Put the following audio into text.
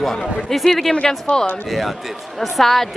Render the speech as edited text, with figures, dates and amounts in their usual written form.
Did you see the game against Fulham? Yeah, I did. A sad